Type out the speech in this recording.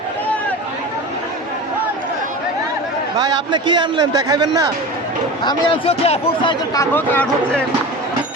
ভাই, আপনি কি আনলেন দেখাইবেন না? আমি আনছি হচ্ছে A4 সাইজের কাগজ আর হচ্ছে।